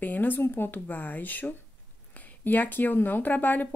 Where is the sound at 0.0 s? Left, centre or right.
Left.